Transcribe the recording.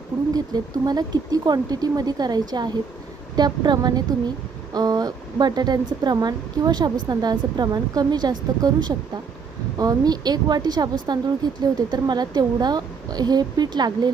उकडून घेतलेत. तुम्हाला किती क्वांटिटीमध्ये करायचे आहेत त्याप्रमाणे तुम्ही बटाट्यांचं प्रमाण किंवा शाबूस तांदळाचं प्रमाण कमी जास्त करू शकता. मी एक वाटी शाबूस तांदूळ घेतले होते, तर मला तेवढं हे पीठ लागलेलं.